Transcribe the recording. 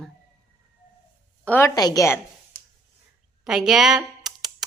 O tiger, tiger.